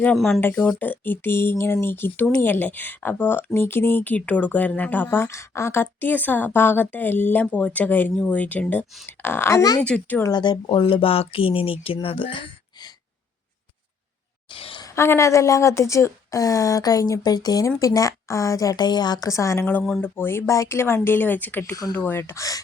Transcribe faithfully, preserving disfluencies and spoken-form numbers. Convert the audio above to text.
മണ്ടയ്ക്കോട്ട് ഈ തീ ഇങ്ങനെ നീക്കി, തുണിയല്ലേ, അപ്പോൾ നീക്കി നീക്കി ഇട്ട് കൊടുക്കുമായിരുന്നു കേട്ടോ. അപ്പോൾ ആ കത്തിയ ഭാഗത്തെ എല്ലാം പോച്ച കരിഞ്ഞു പോയിട്ടുണ്ട്. അതിന് ചുറ്റുമുള്ളതേ ഉള്ളു ബാക്കി ഇനി നിൽക്കുന്നത്. അങ്ങനെ അതെല്ലാം കത്തിച്ച് കഴിഞ്ഞപ്പോഴത്തേനും പിന്നെ ചേട്ടായി ആക്രി സാധനങ്ങളും കൊണ്ട് പോയി ബാക്കിൽ വണ്ടിയിൽ വെച്ച് കെട്ടിക്കൊണ്ട് പോയി കേട്ടോ.